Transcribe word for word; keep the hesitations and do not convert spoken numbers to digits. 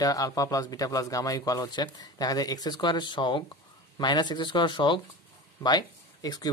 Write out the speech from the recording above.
Alpha plus beta plus gamma equal হচ্ছে দেখা যায় এক্স স্কোয়ারের সহগ minus x square সহগ by x cube.